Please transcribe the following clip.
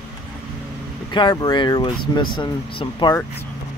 The carburetor was missing some parts.